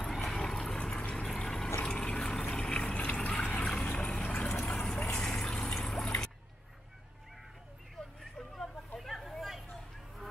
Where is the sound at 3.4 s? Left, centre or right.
Left.